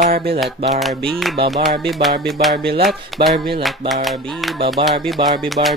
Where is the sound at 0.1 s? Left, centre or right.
Right.